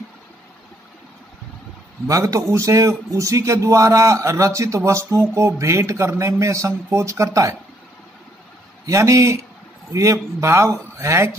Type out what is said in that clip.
भक्त उसे उसी के द्वारा रचित वस्तुओं को भेंट करने में संकोच करता है। यानी ये भाव है।